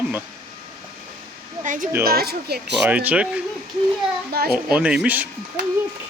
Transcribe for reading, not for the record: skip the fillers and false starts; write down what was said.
Mı? Yok. Bence bu daha çok yakıştı. Bu ayıcık. Daha çok O neymiş? Bıyık.